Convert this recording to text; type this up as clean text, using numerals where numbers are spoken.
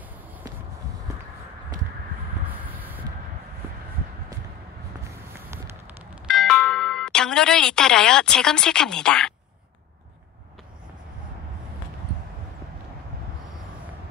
경로를 이탈하여 재검색합니다.